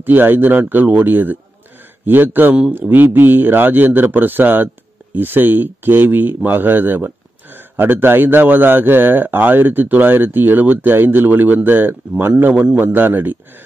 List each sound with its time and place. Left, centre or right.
0.0 s speech: right